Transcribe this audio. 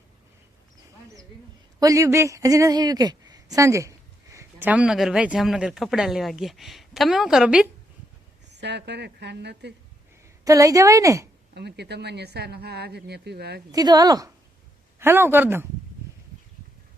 ઓલ્યું બે હજી નથી આવ્યું કે સાંજે જામનગર ભાઈ, જામનગર કપડાં લેવા ગયા. તમે શું કરો બીન? સા કરે, ખાન નથી. તો લઈ જવાય ને. અમે કે તમારે સા નો હા આવે ત્યાં પીવા આવી. સીધો હાલો હાલો, હું કરી દઉં.